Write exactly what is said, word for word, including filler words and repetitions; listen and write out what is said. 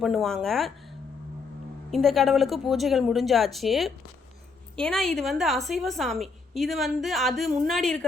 பண்ணுவாங்க. இந்த கடவுளுக்கு பூஜைகள் முடிஞ்சாச்சு. ஏன்னா இது வந்து அசைவ சாமி. இது வந்து அது முன்னாடி இருக்கிற.